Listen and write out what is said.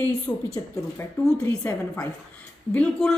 2375 रुपये, 2375 बिल्कुल।